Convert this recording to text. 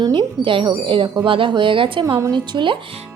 যাই হোক, এই দেখো বাঁধা হয়ে গেছে মামুনির চুলে।